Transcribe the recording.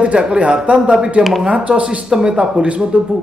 Tidak kelihatan, tapi dia mengacau sistem metabolisme tubuh.